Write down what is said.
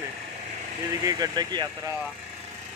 ये देखिए गड्ढे की यात्रा।